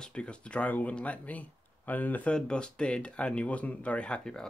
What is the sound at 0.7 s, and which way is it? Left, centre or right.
A man's voice, left.